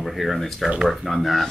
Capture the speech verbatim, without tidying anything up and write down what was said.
Over here, and they start working on that.